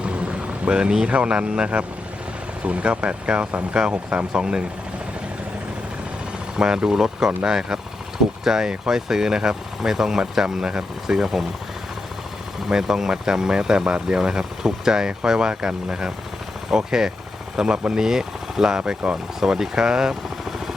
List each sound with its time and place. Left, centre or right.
0.0 s vehicle: right
1.1 s speech: right
6.6 s speech: centre
12.6 s speech: centre